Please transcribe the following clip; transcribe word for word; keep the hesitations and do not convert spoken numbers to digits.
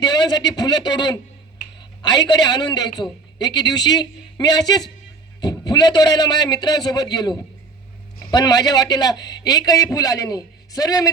देवांसाठी फुलं तोडून आईकडे आणून द्यायचो. एके दिवशी मी असेच फुलं तोडायला माझ्या मित्रांसोबत गेलो, पण माझ्या वाटेला एकही फुल आले नाही. सर्व.